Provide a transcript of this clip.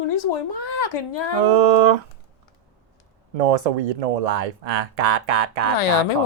ตัวนี้สวยมากเห็นยัง เออ No sweet no life อ่ะการ์ดการ์ดการ์ด อะไรอะไม่